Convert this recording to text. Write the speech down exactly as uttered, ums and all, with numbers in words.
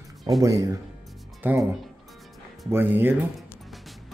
Ó o banheiro. Tá, ó. Banheiro.